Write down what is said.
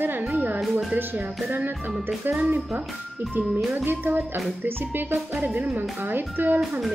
කරන්න, යාළුවෝ අතර ෂෙයා කරන්නත් අමතක කරන්න එපා. ඉතින් මේ වගේ තවත් අලුත් රෙසිපි එකක් අරගෙන මං ආයෙත් ඔයාලා හම්බ.